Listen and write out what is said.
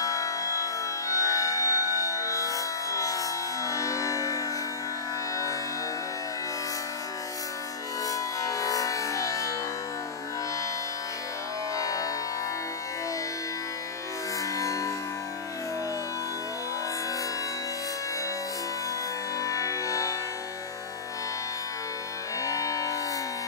(no speech)